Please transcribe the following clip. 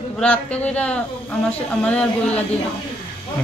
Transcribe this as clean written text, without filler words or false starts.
রাতকে কইরা আমার আর বইলা দিল।